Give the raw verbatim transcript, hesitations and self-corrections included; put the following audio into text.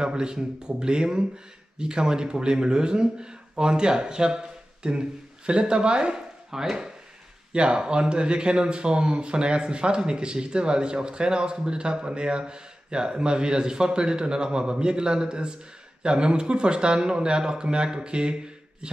Körperlichen Problemen. Wie kann man die Probleme lösen? Und ja, ich habe den Philipp dabei. Hi. Ja, und äh, wir kennen uns vom, von der ganzen Fahrtechnik-Geschichte, weil ich auch Trainer ausgebildet habe und er ja immer wieder sich fortbildet und dann auch mal bei mir gelandet ist. Ja, wir haben uns gut verstanden und er hat auch gemerkt, okay, ich